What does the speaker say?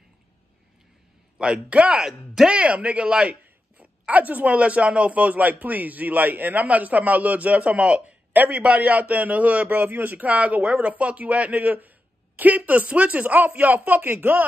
Like, god damn, nigga, like, I just want to let y'all know, folks, like, please, G, like, and I'm not just talking about Lil J, I'm talking about everybody out there in the hood, bro. If you in Chicago, wherever the fuck you at, nigga, keep the switches off y'all fucking gun.